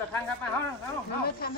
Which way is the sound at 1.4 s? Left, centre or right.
Left.